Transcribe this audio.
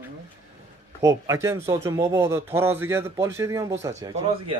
Xo'p, aka, misol uchun mabodo taroziga deb olishadigan bo'lsa-chi, aka? Taroziga.